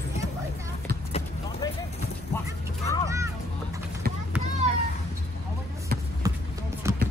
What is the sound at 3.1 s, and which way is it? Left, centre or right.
Children playing, centre.